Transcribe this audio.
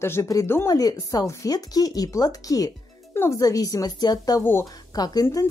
Же придумали салфетки и платки. Но в зависимости от того, как интенсивно